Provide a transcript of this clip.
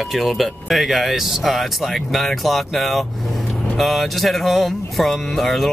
Talk to you in a little bit. Hey guys, it's like 9 o'clock now. Just headed home from our little